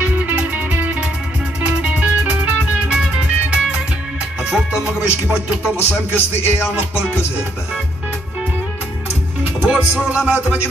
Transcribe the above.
Hát fogtam magam és kibatyogtam a szemközti éjjel-nappal közérbe. A polcról emeltem egy